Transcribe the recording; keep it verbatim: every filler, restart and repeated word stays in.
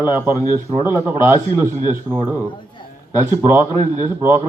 వ్యాపారం చేసుకునేవాడు, లేకపోతే ఒకడు ఆశీలు వసూలు చేసుకునేవాడు కలిసి బ్రోకరేజ్ చేసి బ్రోకరేజ్.